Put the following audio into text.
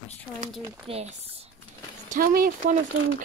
Let's try and do this. Tell me if one of them